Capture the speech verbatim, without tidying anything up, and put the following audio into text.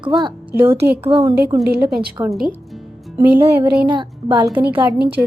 ఎక్కువ లోతు ఎక్కువ ఉండే కుండీల్లో పెంచుకోండి. మీలో ఎవరైనా బాల్కనీ గార్డెనింగ్.